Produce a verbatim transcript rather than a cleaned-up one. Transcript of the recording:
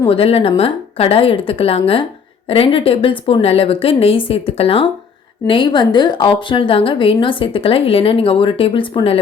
முதல்ல நம்ம கடாய் எடுத்துக்கலாங்க. ரெண்டு டேபிள் ஸ்பூன் அளவுக்கு நெய் சேர்த்துக்கலாம். நெய் வந்து ஆப்ஷனல் தாங்க, வேணும்னா சேர்த்துக்கலாம், இல்லைன்னா நீங்கள் ஒரு டேபிள் ஸ்பூன் அளவு.